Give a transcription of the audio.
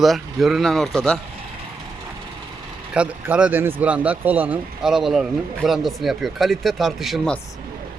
Görünen ortada. Karadeniz branda kolanın arabalarının brandasını yapıyor. Kalite tartışılmaz.